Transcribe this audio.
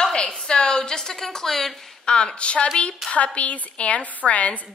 Okay, so just to conclude, Chubby Puppies and Friends.